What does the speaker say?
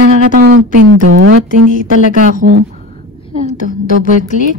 Nakakatamad magpindot. Hindi talaga ako, ano to? Double click?